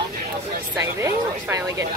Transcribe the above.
Excited. We finally get